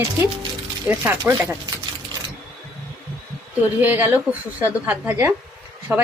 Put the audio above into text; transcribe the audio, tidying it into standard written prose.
এবার সার্ভ করে দেখাচ্ছি। তৈরি হয়ে গেল খুব সুস্বাদু ভাত ভাজা। সবাই।